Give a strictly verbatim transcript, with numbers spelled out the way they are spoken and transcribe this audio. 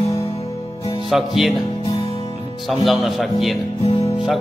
सकिएन, सम्झाउन सकिएन।